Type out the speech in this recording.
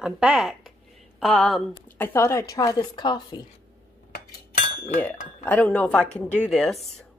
I'm back. I thought I'd try this coffee. Yeah, I don't know if I can do this.